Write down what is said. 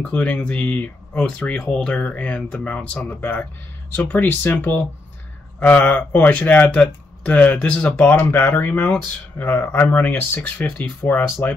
Including the O3 holder and the mounts on the back. So pretty simple. Oh, I should add that this is a bottom battery mount. I'm running a 650 4S.